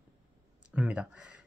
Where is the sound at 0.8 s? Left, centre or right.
Centre.